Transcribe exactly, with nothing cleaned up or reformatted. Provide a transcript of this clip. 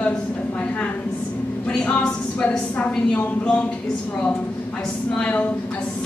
Both of my hands. When he asks where the Sauvignon Blanc is from, I smile as